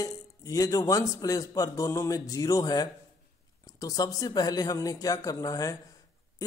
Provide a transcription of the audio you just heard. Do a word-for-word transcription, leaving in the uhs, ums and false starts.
ये जो ones place पर दोनों में जीरो है, तो सबसे पहले हमने क्या करना है,